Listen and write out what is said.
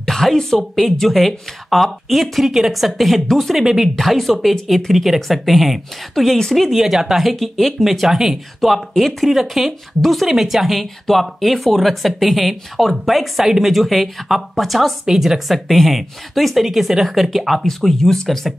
250 page जो है आप A3 के रख सकते हैं, दूसरे में भी 250 पेज A3 के रख सकते हैं। तो ये इसलिए दिया जाता है कि एक में चाहें तो आप A3 रखें, दूसरे में चाहें तो आप A4 रख सकते हैं और बैक साइड में जो है आप 50 पेज रख सकते हैं। तो इस तरीके से रख करके आप इसको यूज कर सकते हैं।